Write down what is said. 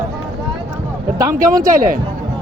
এর দাম কেমন চাইলেন?